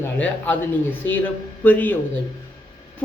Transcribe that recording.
அது நீங்கள் செய்கிற பெரிய உதவி.